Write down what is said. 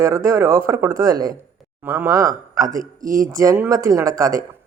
വെറുതെ ഒരു ഓഫർ കൊടുത്തതല്ലേ? മാമാ, അത് ഈ ജന്മത്തിൽ നടക്കാതെ.